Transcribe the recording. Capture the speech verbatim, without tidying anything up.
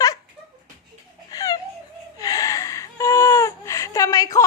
ทำไมคอ